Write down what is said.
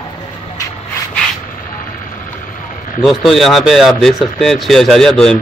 दोस्तों यहाँ पे आप देख सकते हैं 6.2।